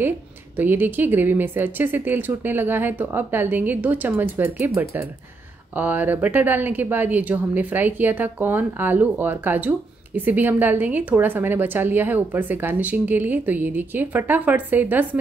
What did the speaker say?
तो ये देखिए ग्रेवी में से अच्छे से तेल छूटने लगा है। तो अब डाल देंगे 2 चम्मच भर के बटर। और बटर डालने के बाद ये जो हमने फ्राई किया था कॉर्न, आलू और काजू, इसे भी हम डाल देंगे। थोड़ा सा मैंने बचा लिया है ऊपर से गार्निशिंग के लिए। तो ये देखिए फटाफट से 10